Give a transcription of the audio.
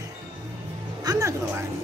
I'm not gonna lie to you.